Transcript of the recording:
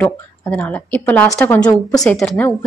அதனால் இப்போ லாஸ்ட்டாக கொஞ்சம் உப்பு சேர்த்துருந்தேன். உப்பு.